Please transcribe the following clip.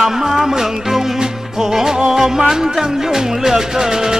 มาเมืองกรุงโอ้มันจังยุ่งเหลือเกิ